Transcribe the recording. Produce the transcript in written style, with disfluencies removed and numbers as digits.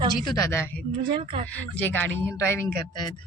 जितू दादा आहेत जे गाडी ड्रायव्हिंग करतायत.